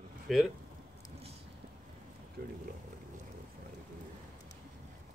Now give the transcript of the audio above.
فیر کیہڑی بلا؟